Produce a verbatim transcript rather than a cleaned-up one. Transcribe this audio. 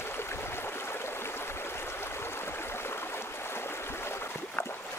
(no speech)